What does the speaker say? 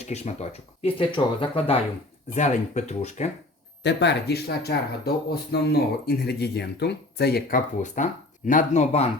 Шматочок. Після чого закладаю зелень петрушки. Тепер дійшла черга до основного інгредієнту, це є капуста. На дно банки.